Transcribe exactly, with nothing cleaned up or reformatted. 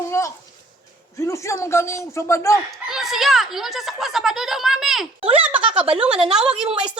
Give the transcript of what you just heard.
Nga. Si Lucia man gani yung Sabado. Mm, siya, ingon siya sa kuha Sabado daw, mami. Wala ba kakabalo nga nanawag imong maestro?